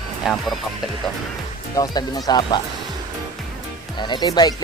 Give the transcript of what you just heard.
Ayan, puro factory ito. Ito ako sa tabi ng sapa. Ayan, ito yung bike.